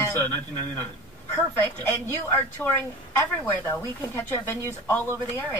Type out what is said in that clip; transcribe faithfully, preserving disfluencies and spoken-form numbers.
Since uh, nineteen ninety-nine. Perfect. And you are touring everywhere, though. We can catch you at venues all over the area.